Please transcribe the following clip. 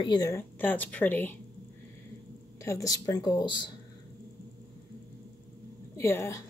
Either. That's pretty. To have the sprinkles. Yeah.